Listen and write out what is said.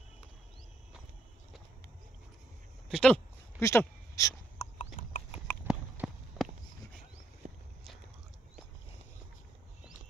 Crystal, crystal.